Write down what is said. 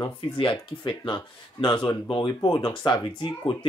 Yon fiziyad ki fèt nan zòn Bon Repo, donk sa vle di kote.